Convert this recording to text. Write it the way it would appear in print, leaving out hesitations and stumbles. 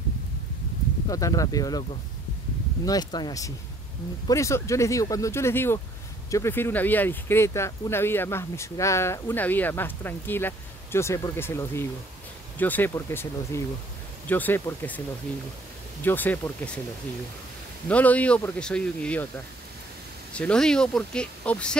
No tan rápido, loco. No es tan así. Por eso yo les digo, cuando yo les digo, yo prefiero una vida discreta, una vida más mesurada, una vida más tranquila, yo sé por qué se los digo. Yo sé por qué se los digo. Yo sé por qué se los digo. Yo sé por qué se los digo. No lo digo porque soy un idiota. Se los digo porque observo.